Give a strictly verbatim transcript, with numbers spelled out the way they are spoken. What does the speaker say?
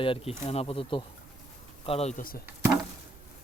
আর কি। এখন আপাতত কাটা হইতাছে।